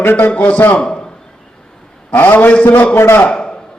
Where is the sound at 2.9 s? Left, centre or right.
Left.